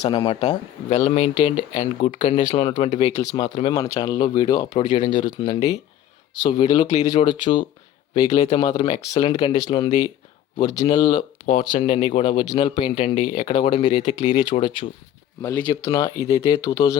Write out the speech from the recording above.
అన్నమాట. Well maintained and good కండిషన్లో ఉన్నటువంటి వెహికల్స్ మాత్రమే మన ఛానల్లో వీడియో అప్లోడ్ చేయడం జరుగుతుందండి. సో వీడియోలో క్లియర్ చూడొచ్చు, వెహికల్ అయితే మాత్రం ఎక్సలెంట్ కండిషన్లో ఉంది. ఒరిజినల్ పార్ట్స్ అండి, అన్నీ కూడా ఒరిజినల్ పెయింట్ అండి. ఎక్కడ కూడా మీరైతే క్లియర్గా చూడొచ్చు. మళ్ళీ చెప్తున్నా, ఇదైతే 2000.